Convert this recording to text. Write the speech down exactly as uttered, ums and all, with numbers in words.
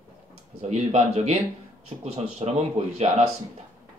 그래서 일반적인 축구 선수처럼은 보이지 않았습니다.